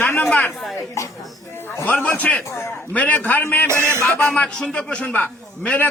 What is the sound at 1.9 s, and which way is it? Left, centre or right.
A man's voice, left.